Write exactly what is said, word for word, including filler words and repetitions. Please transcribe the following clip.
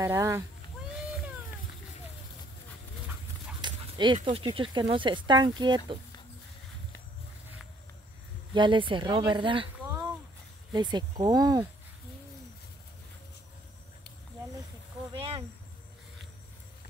Estos chuchos que no se están quietos. Ya le cerró, ¿verdad? Secó. Le secó. Sí. Ya le secó, vean.